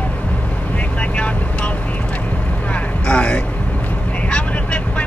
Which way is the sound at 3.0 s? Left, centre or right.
Left.